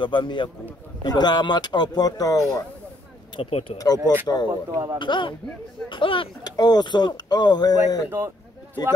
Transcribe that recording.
Bamia ku. Igama Opotowa. Opoto. Opotowa. Oso ohe.